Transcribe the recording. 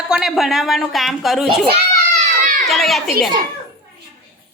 બાળકોને ભણાવવાનું કામ કરું છું. ચલો યાતીબેન.